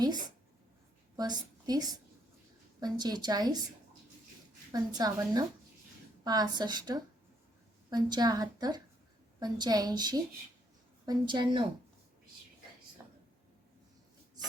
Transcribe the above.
20, 35, 45, 55, 65, 75, 85, 95.